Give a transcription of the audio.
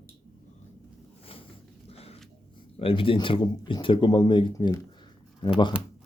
Yani bir de intercom almaya gitmeyelim. Yani bakın.